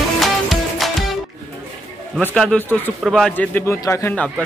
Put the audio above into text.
नमस्कार दोस्तों, सुप्रभात, जय दिव्य उत्तराखंड। आपका